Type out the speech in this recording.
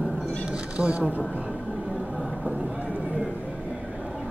そういうことか。やっぱり。